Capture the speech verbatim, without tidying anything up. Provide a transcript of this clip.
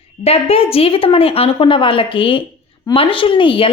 డబ్బే జీవితమని అనుకున్న వాళ్ళకి మనుషుల్ని ఎలా